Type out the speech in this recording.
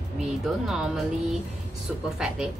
We don't normally superfat it.